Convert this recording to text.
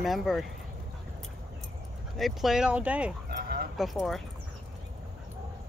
Remember, they played all day before.